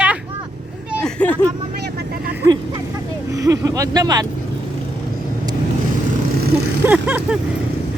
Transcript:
Hindi, baka mamaya madala ko kita kami. Wag naman.